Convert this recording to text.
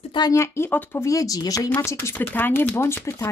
Pytania i odpowiedzi. Jeżeli macie jakieś pytanie bądź pytanie,